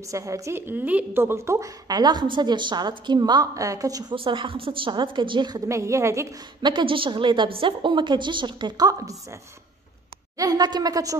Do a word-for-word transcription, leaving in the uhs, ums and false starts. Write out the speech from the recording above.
هذه اللي دوبلطو على خمسة ديال الشعرات كما آه كتشوفوا. صراحة خمسة الشعرات كتجي الخدمة هي هذيك، ما كتجيش غليظة بزاف وما كتجيش رقيقه بزاف. هنا كما كتشوفوا.